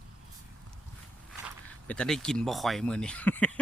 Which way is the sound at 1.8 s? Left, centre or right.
Centre.